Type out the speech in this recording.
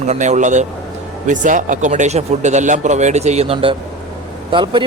മുൻഗണനയുള്ളത്. Visa, accommodation, food ഇതെല്ലാം provide ചെയ്യുന്നുണ്ട്. താല്പര്യം.